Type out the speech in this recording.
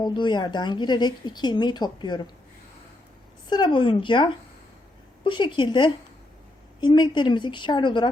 Olduğu yerden girerek iki ilmeği topluyorum. Sıra boyunca bu şekilde ilmeklerimizi ikişerli olarak.